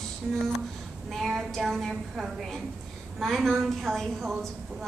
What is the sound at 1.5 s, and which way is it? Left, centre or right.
A woman's voice, centre.